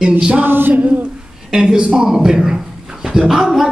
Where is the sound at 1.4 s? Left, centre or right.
Centre.